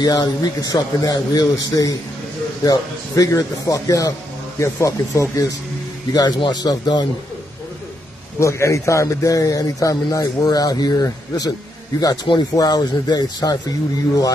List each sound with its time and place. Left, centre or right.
0.0 s speech: left
6.1 s a man's voice: left
8.4 s speech: left
12.5 s speech: left